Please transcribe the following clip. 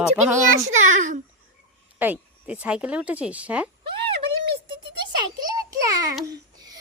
নিয়ে আসলাম। এই তুই সাইকেলে উঠেছিস? হ্যাঁ। হ্যাঁ, বলি মিষ্টি দিদি সাইকেলে উঠলাম।